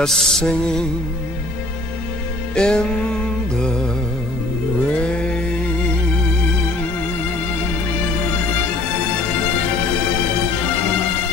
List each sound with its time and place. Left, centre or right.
0.0 s music: centre
2.5 s music: centre
4.9 s a sound: centre